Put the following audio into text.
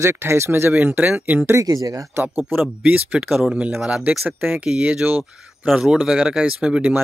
Project है इसमें जब एंट्री कीजिएगा तो आपको पूरा 20 फीट का रोड मिलने वाला है। आप देख सकते हैं कि ये जो पूरा रोड वगैरह का इसमें भी।